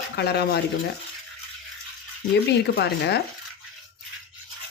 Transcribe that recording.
கலராக மாறிடுங்க. எப்படி இருக்குது பாருங்கள்.